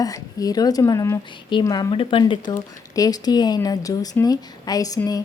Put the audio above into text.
ఈరోజు మనము ఈ మామిడి పండుతో టేస్టీ అయిన జ్యూస్ని, ఐస్ని.